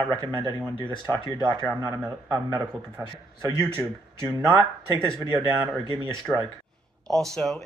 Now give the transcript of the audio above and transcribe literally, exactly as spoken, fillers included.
Recommend anyone do this. Talk to your doctor. I'm not a, med- a medical professional. So YouTube, do not take this video down or give me a strike. Also,